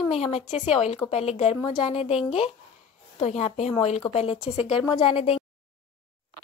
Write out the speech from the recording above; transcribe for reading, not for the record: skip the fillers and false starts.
में हम अच्छे से ऑयल को पहले गर्म हो जाने देंगे। तो यहाँ पे हम ऑयल को पहले अच्छे से गर्म हो जाने देंगे।